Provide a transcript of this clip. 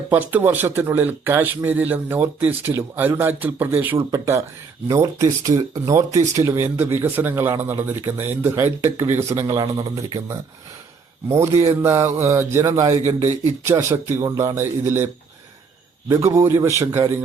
10 വർഷത്തിനുള്ളിൽ കാശ്മീരിലും നോർത്ത് ഈസ്റ്റിലും അരുണാചൽ പ്രദേശ് ഉൾപ്പെട്ട നോർത്ത് ഈസ്റ്റിലും എന്ത് വികസനങ്ങളാണ് നടന്നിരിക്കുന്നത്, എന്ത് ഹൈടെക് വികസനങ്ങളാണ് നടന്നിരിക്കുന്നത്. മോദി എന്ന ജനനായകന്റെ ഇച്ഛാശക്തി കൊണ്ടാണ് ഇതിലെ ബഹുഭൂരിപക്ഷം കാര്യങ്ങൾ.